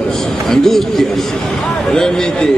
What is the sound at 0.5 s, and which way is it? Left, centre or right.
A man's voice, centre.